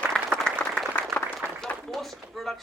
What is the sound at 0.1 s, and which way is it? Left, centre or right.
Applause, centre.